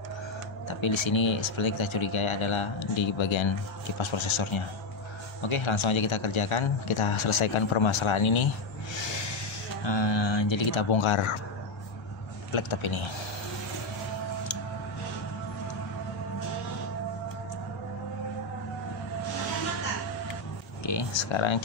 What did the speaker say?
Tapi di sini seperti kita curigai adalah di bagian kipas prosesornya. Oke, langsung aja kita kerjakan, kita selesaikan permasalahan ini. Jadi kita bongkar laptop ini. Oke, sekarang.